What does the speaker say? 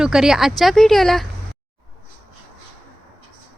सुरू करूया आजच्या व्हिडिओला.